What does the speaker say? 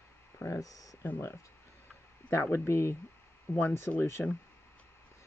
Press and lift. That would be one solution.